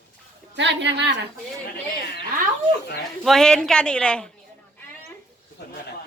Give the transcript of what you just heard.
ใช่พี่นางล่านะ เอ้า บ่เห็นกันอีกเลย